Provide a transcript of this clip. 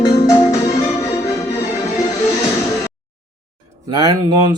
Narayanganj.